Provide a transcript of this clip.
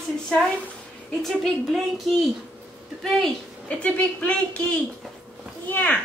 Inside, it's a big blankie. Baby, it's a big blankie. Yeah.